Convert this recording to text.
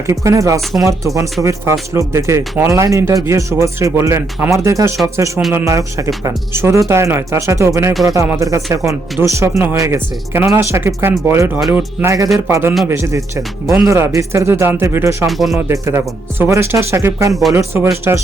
শাকিব খানের রাজকুমার তুফান ছবির first look দেখে অনলাইন ইন্টারভিউ শুভশ্রী বললেন, আমার দেখা সবচেয়ে সুন্দর নায়ক শাকিব খান। শুধু তাই নয়, তার সাথে অভিনয় করাটা আমাদের কাছে এখন দুঃস্বপ্ন হয়ে গেছে। কেননা শাকিব খান বলিউড হলিউড নায়িকাদের প্রাধান্য বেশি দিচ্ছেন। বন্ধুরা, বিস্তারিত জানতে ভিডিও সম্পূর্ণ দেখতে থাকুন। Superstar Shakib Khan Bollywood superstar.